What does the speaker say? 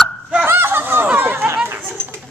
Oh.